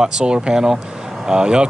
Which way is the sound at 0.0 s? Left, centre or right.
Centre.